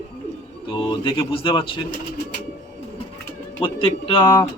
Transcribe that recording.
তো দেখে বুঝতে পারছেন প্রত্যেকটা।